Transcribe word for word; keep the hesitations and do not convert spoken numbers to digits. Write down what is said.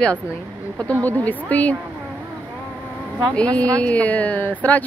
Грязный. Потом будут глисты. Завтра И срачка. Срач.